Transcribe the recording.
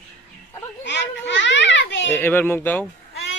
এবার মুখ দাও।